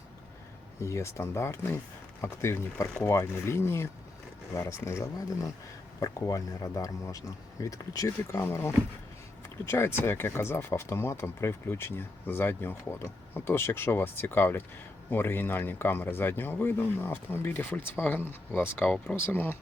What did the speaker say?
Є стандартний, активні паркувальні лінії. Зараз не заведено. Паркувальний радар, можна відключити камеру. Включається, як я казав, автоматом при включенні заднього ходу. Отож, якщо вас цікавлять оригінальні камери заднього виду на автомобілі Volkswagen, ласкаво просимо.